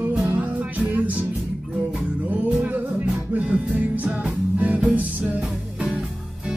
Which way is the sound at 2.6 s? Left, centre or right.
Right.